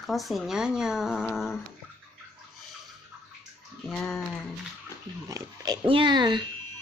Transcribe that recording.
Ko si Nyonyo. Yan. Ang bait-bait niya.